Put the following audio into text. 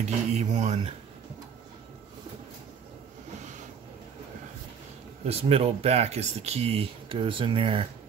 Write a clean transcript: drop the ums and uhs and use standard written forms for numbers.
DE1. This middle back is the key, goes in there.